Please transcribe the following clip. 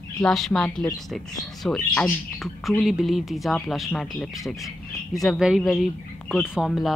Plushmatte lipsticks. So I truly believe these are plush matte lipsticks. These are very, very good formula.